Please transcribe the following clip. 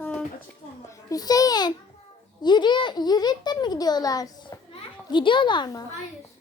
Tamam. Hüseyin, yürüyüp de mi gidiyorlar? Gidiyorlar mı? Hayır.